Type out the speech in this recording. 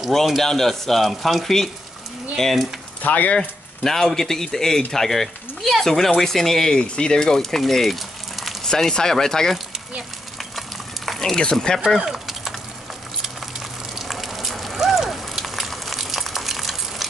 Rolling down the concrete. Yeah. And Tiger, now we get to eat the egg, Tiger. Yep. So we're not wasting any eggs. See, there we go, cooking the egg. Sunny side up, right, Tiger? Yep. And get some pepper.